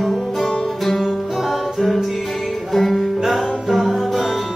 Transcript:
มองดูภาพเธอที่ไรน้ำตามัน